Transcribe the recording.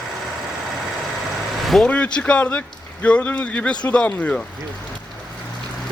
Boruyu çıkardık. Gördüğünüz gibi su damlıyor.